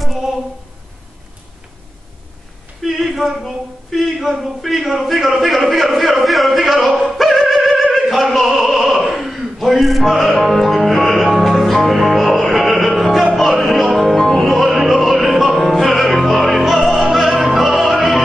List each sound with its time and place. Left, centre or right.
2.8 s speech: centre
7.0 s opera: centre
11.3 s music: centre